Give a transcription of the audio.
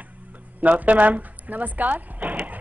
नमस्ते मैम। नमस्कार।